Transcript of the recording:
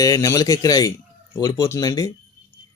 నెమలికెక్కిరాయి ఓడిపోతుందండి.